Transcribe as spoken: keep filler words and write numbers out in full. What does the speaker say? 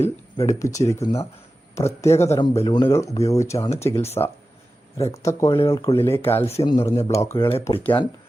ഘടിപ്പിച്ചിരിക്കുന്ന പ്രത്യേകതരം ബലൂണുകൾ ഉപയോഗിച്ചാണ് ചികിത്സ. രക്തക്കുഴലുകൾക്കുള്ളിലെ കാൽസ്യം നിറഞ്ഞ ബ്ലോക്കുകളെ പൊളിക്കാൻ.